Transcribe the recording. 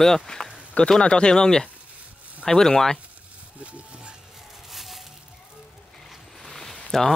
Nữa. Có chỗ nào cho thêm không nhỉ? Hay vứt ở ngoài? Đó.